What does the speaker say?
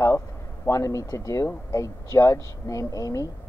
Health wanted me to do, a judge named Amy.